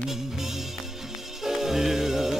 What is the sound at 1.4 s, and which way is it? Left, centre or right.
Music, centre.